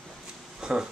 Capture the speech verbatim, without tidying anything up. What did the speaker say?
Huh.